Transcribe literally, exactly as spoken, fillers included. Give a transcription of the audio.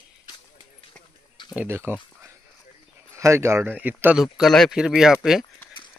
ये देखो है गार्डन, इतना धूपकल है फिर भी यहाँ पे।